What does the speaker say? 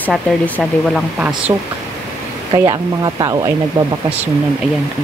Saturday, Sunday, walang pasok. Kaya ang mga tao ay nagbabakasyonan. Ayan.